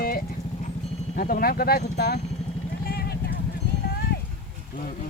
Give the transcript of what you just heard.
อ่ะตรงนั้นก็ได้คุณตา